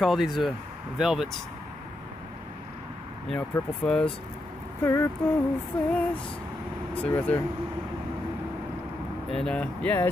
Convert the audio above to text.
Call these velvets. You know, purple fuzz. Purple fuzz. See right there. And yeah,